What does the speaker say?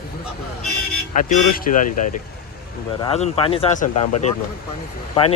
अतिवृष्टी झाली डायरेक्ट. बरं, अजून पाणीच असेल तांबट येत ना? पाणी.